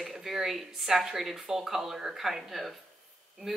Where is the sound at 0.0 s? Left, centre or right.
Centre.